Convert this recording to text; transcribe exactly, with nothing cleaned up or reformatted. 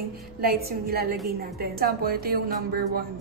Lights yung ilalagay natin. Example, ito yung number one.